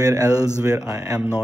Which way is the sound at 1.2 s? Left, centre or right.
Centre.